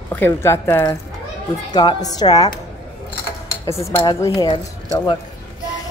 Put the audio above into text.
Okay, we've got the strap. This is my ugly hand. Don't look.